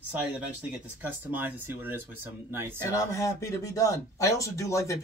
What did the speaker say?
Excited to eventually get this customized and see what it is with some nice... And I'm happy to be done. I also do like they